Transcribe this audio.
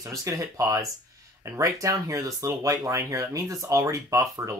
So I'm just going to hit pause, and right down here, this little white line here, that means it's already buffered a